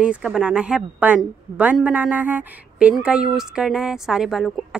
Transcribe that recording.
इसका बनाना है बन बनाना है, पिन का यूज़ करना है, सारे बालों को।